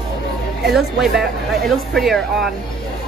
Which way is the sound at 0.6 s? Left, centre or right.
Centre.